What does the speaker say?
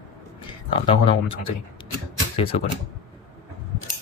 好，然后呢，我们从这里直接抽过来。